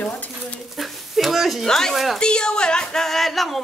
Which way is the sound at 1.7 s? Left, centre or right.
Centre.